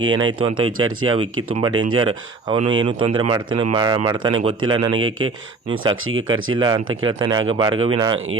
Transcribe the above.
ಏನಾಯಿತು ಅಂತ ವಿಚಾರಿಸಿ, ಆ ವಿಕ್ಕಿ ತುಂಬ ಡೇಂಜರ್, ಅವನು ಏನು ತೊಂದರೆ ಮಾಡ್ತಾನೆ ಗೊತ್ತಿಲ್ಲ, ನನಗೇಕೆ ನೀವು ಸಾಕ್ಷಿಗೆ ಕರೆಸಿಲ್ಲ ಅಂತ ಕೇಳ್ತಾನೆ. ಆಗ ಭಾರ್ಗವಿ.